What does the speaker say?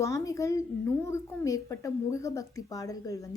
சுவாமிகள் 100க்கும் மேற்பட்ட முருக பக்தி பாடல்கள் வந்து.